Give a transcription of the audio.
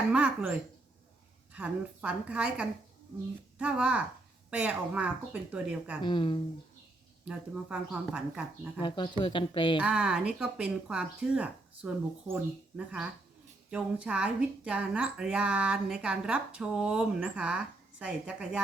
มากเลย ฝันคล้ายกันถ้าว่าแปลออกมาก็เป็นตัวเดียวกัน อืม เราจะมาฟังความฝันกันนะคะ แล้วก็ช่วยกันแปล นี่ก็เป็นความเชื่อส่วนบุคคลนะคะ จงใช้วิจารณญาณในการรับชมนะคะ ใส่จักรยาน